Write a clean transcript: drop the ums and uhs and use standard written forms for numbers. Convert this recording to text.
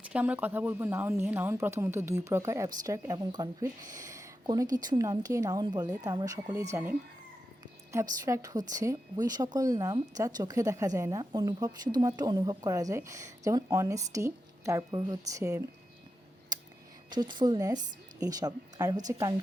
আজকে আমরা কথা বলবো নাউন নিয়ে। নাউন প্রথমত দুই প্রকার, অ্যাবস্ট্রাক্ট এবং কনক্রিট। কোনো কিছুর নামকে নাউন বলে তা আমরা সকলেই জানি। অ্যাবস্ট্রাক্ট হচ্ছে ওই সকল নাম যা চোখে দেখা যায় না, শুধুমাত্র অনুভব করা যায়, যেমন অনেস্টি, তারপর হচ্ছে ট্রুথফুলনেস, এইসব। আর হচ্ছে।